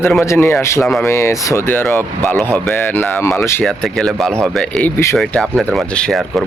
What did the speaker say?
আপনাদের মাঝে নিয়ে আসলাম আমি সৌদি আরব ভালো হবে না মালয়েশিয়াতে গেলে ভালো হবে, এই বিষয়টা আপনাদের মাঝে শেয়ার করব।